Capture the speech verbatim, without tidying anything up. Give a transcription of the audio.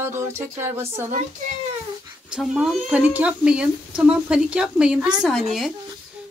Doğru tekrar basalım. Tamam, panik yapmayın. Tamam, panik yapmayın. Bir saniye.